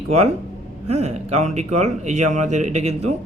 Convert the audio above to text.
Equal, হ্যাঁ, count equal, এই যে আমাদের এটা কিন্তু।